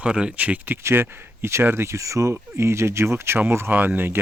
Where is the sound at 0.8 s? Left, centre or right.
Right.